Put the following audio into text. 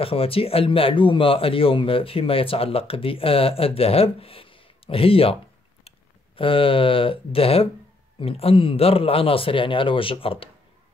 أخواتي، المعلومة اليوم فيما يتعلق بالذهب هي الذهب من أندر العناصر يعني على وجه الأرض.